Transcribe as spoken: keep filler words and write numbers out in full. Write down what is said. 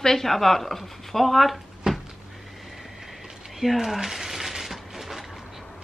Welche, aber auf Vorrat. Ja.